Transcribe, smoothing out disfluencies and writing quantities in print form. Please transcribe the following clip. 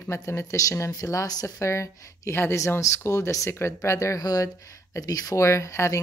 Mathematician and philosopher. He had his own school, the Secret Brotherhood, but before having